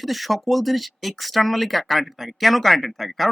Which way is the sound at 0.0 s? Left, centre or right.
Centre.